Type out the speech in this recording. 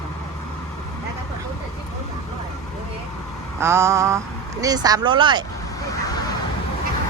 อ๋อ นี่ 3 โล 100